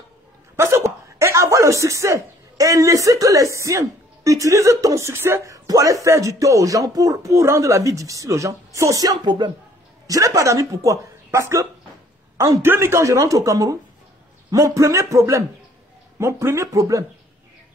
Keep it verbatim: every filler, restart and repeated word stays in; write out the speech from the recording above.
Parce que quoi? Et avoir le succès et laisser que les siens utilisent ton succès pour aller faire du tort aux gens, pour, pour rendre la vie difficile aux gens, c'est aussi un problème. Je n'ai pas d'amis, pourquoi? Parce que en deux mille, quand je rentre au Cameroun, mon premier problème, mon premier problème,